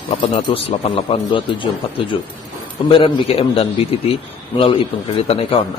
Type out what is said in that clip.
800 88 2747. Pembayaran BKM dan BTT melalui pengkreditan akaun.